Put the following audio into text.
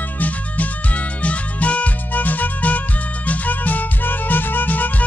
(no speech)